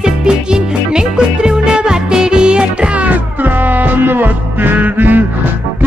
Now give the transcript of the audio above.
Cepillín, me encontré una batería. Tras, tras la batería.